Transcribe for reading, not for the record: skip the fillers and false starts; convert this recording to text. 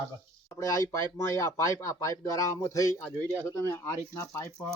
આપણે આ પાઇપમાં આ પાઇપ દ્વારા આમાં થઈ, આ જોઈ રહ્યા છો તમે, આ રીતના પાઇપ.